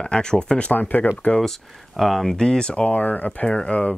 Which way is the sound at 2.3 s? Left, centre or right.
Centre.